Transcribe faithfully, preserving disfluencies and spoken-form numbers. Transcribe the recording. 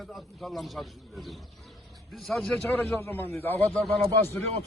Attım tarlamı satışını dedi. Biz satışa çıkaracağız o zaman dedi. Avukatlar bana bastırıyor.